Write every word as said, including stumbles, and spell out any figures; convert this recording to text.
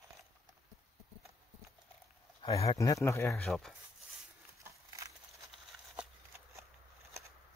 Hij haakt net nog ergens op.